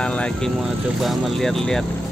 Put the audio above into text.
Lagi mau coba melihat-lihat.